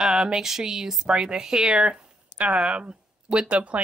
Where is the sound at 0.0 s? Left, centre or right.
Centre.